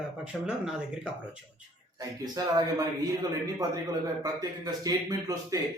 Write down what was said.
పక్షంలో నా దగ్గరికి అప్రోచ్ అవ్వచ్చు. Thank you sir. అలాగే మనకి ఈ ఎన్ని పత్రికలు ప్రత్యేకంగా స్టేట్మెంట్లు వస్తే.